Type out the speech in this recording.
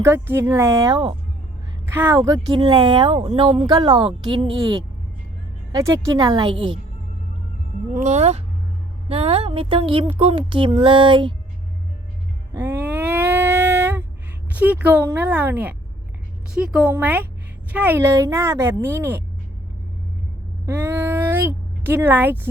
ก็กินแล้ว ข้าวก็กินแล้ว นมก็หลอกกินอีก แล้วจะกินอะไรอีก เนอะ เนอะไม่ต้องยิ้มกุ้มกิ่มเลย เอ๊ะขี้โกงนะเราเนี่ย ขี้โกงไหม ใช่เลยหน้าแบบนี้นี่ เอ้ยกินหลาย